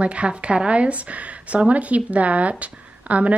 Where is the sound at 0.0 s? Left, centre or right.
Right.